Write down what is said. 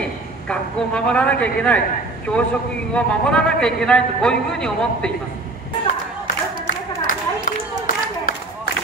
学校を守らなきゃいけない、教職員を守らなきゃいけないと、こういうふうに思っています。